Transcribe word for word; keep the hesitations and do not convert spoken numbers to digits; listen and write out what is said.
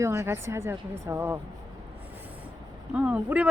수영을 같이 하자고 해서 어, 물에.